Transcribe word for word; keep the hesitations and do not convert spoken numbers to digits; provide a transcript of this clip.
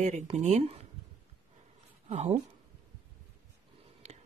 خارج منين اهو.